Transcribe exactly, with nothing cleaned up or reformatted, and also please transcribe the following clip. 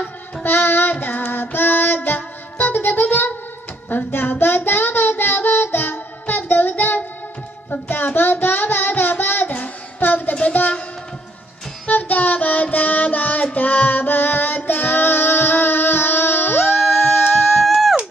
Ба-да, ба-да, ба-да-ба-да, ба-да-ба-да-ба-да-ба-да, ба-да-ба-да, ба-да-ба-да-ба-да-ба-да, ба-да-ба-да, ба-да-ба-да-ба-да-ба-да.